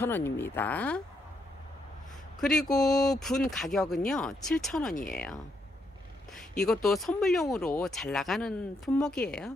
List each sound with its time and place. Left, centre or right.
0.0 s speech: centre
2.4 s speech: centre
4.9 s speech: left
6.6 s speech: centre